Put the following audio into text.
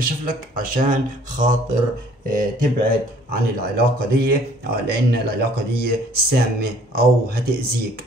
لك عشان خاطر تبعد عن العلاقة دي، لأن العلاقة دي سامة أو هتأذيك.